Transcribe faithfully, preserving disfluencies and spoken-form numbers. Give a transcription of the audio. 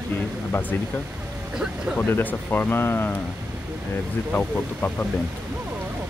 Aqui na Basílica, para poder dessa forma é, visitar o corpo do Papa Bento.